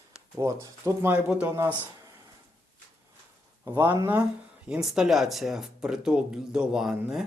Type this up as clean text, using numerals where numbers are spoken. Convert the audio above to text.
От. Тут має бути у нас ванна, інсталяція впритул до ванни.